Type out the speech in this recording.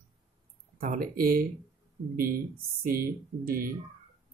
তাহলে A B C D.